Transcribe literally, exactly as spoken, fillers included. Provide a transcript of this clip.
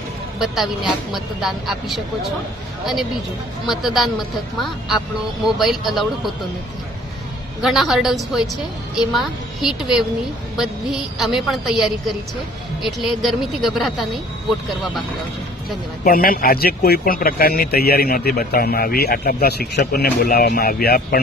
બતાવીને આપ મતદાન આપી શકો છો. અને બીજું, મતદાન મથકમાં આપણો મોબાઈલ અલાઉડ હોતો નથી. ઘણા હર્ડલ્સ હોય છે, એમાં હીટ વેવની બધી અમે પણ તૈયારી કરી છે, એટલે ગરમીથી ગભરાતા નહીં, વોટ કરવા બહાર આવજો. ધન્યવાદ. પણ મેમ, આજે કોઈ પણ પ્રકારની તૈયારી નહોતી બતાવવામાં આવી. આટલા બધા શિક્ષકોને બોલાવવામાં આવ્યા પણ.